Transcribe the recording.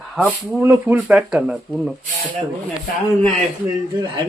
हा पूर्ण फुल पॅक करणार पूर्ण. नाही असलं तर.